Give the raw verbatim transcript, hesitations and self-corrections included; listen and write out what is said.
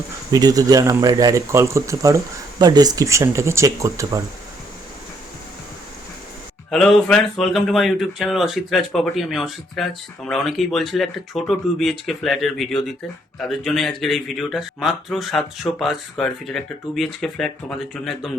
ভিডিওতে দেওয়া নাম্বারে ডাইরেক্ট কল করতে পারো বা ডেসক্রিপশনটাকে চেক করতে পারো। Hello friends, welcome to my YouTube channel Asit Raj Property. আমি অসিত রাজ। তোমরা অনেকেই বলছিলে একটা ছোট টু বিএইচকে ফ্ল্যাটের ভিডিও দিতে, তাদের জন্যই আজকের এই ভিডিওটা। মাত্র সাতশো পাঁচ স্কোয়ার ফিটের একটা two BHK flat তোমাদের জন্য একদম।